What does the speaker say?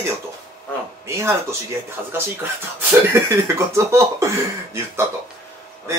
でよと、ミンハルと知り合いって恥ずかしいからということを言ったと。で、